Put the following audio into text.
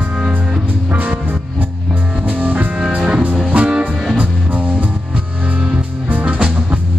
(no speech)